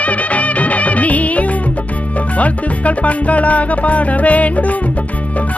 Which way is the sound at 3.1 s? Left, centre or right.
Left.